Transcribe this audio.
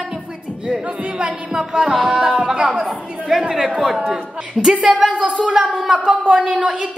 Ni fwiti noziva ni mapalo. Bakamba. Can't record. Ndise benzosula mu makomboni no.